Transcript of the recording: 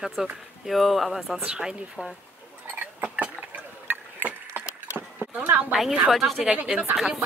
So, yo, aber sonst schreien die voll. Eigentlich wollte ich direkt ins Café.